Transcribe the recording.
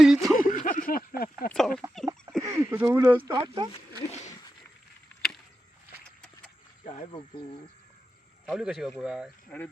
तुझं असतो आता. काय बापू. चावली कशी बापू काय? अरे.